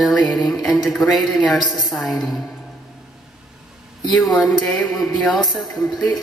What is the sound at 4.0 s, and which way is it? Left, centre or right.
Speech, left.